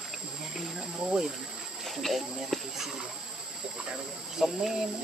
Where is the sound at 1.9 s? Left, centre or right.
Centre.